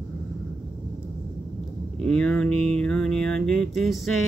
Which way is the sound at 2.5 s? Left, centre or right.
Right.